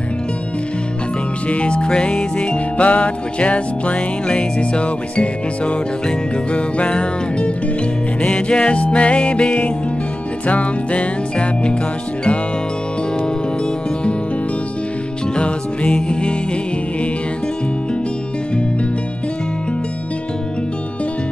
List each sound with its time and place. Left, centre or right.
1.5 s music: left
15.3 s music: left